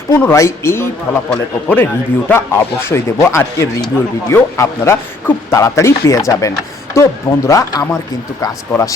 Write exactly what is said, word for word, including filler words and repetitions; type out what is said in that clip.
পুনরায় এই ফলাফলের ওপরে রিভিউটা অবশ্যই দেব, আর এর রিভিউর ভিডিও আপনারা খুব তাড়াতাড়ি পেয়ে যাবেন। তো বন্ধুরা, আমার কিন্তু কাজ করা।